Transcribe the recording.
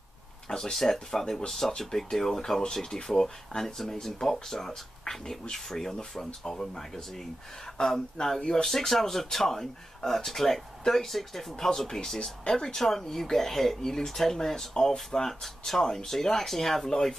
As I said, the fact that it was such a big deal on the Commodore 64 and its amazing box art, and it was free on the front of a magazine. Now, you have 6 hours of time to collect 36 different puzzle pieces. Every time you get hit, you lose 10 minutes of that time. So you don't actually have life.